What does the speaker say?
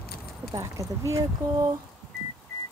The back of the vehicle.